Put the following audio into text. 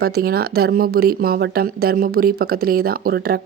பார்த்தீங்கன்னா தருமபுரி மாவட்டம் தருமபுரி பக்கத்துலேயே தான் ஒரு ட்ரக்.